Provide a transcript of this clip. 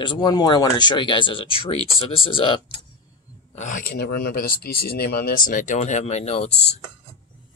There's one more I wanted to show you guys as a treat. So this is a, I can never remember the species name on this, and I don't have my notes.